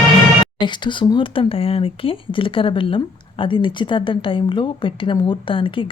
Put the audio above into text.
Next సుముహూర్తం టయానికి జీలకర్ర బెల్లం, అది నిశ్చితార్థం టైంలో పెట్టిన ముహూర్తానికి.